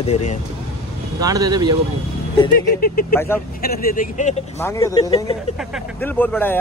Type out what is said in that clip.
दे रहे हैं। गांड दे दे भैया को अपनी। दे देंगे भाई साहब, दे देंगे, मांगेंगे तो दे देंगे। दिल बहुत बड़ा है।